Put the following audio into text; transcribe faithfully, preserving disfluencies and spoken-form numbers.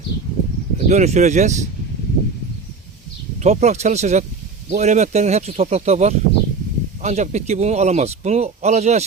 Dönüştüreceğiz. Toprak çalışacak. Bu elementlerin hepsi toprakta var. Ancak bitki bunu alamaz. Bunu alacağı